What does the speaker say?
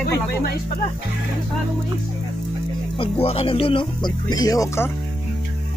Uy, may mais pala. May mais. Magkuha ka na doon, no? Mag-ihaw ka.